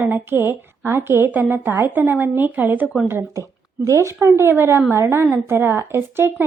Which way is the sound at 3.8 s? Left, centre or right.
Right.